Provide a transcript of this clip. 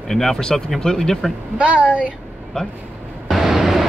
And now for something completely different. Bye. Bye.